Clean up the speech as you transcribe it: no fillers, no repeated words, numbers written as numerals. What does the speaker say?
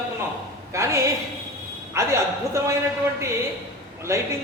అనుకున్నాం. కానీ అది అద్భుతమైనటువంటి లైటింగ్.